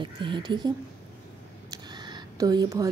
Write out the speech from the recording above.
लगते हैं, ठीक है। तो ये बहुत।